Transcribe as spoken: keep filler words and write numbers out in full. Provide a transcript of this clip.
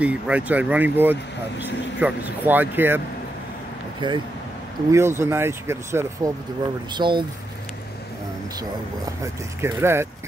The right side running board. Obviously, this truck is a quad cab. Okay, the wheels are nice. You got a set of four, but they're already sold. Um, so uh, that takes care of that.